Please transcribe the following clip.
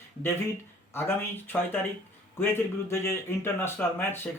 David আগামী 6 তারিখ কুয়েতের বিরুদ্ধে যে ইন্টারন্যাশনাল ম্যাচ, সেখানে।